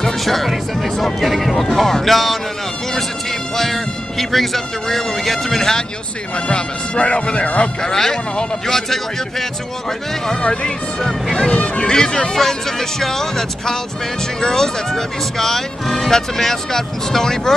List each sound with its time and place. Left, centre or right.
0.0 s speech: centre
6.3 s speech: left
7.8 s speech: centre
10.2 s speech: left
11.6 s a sound: left
11.9 s speech: centre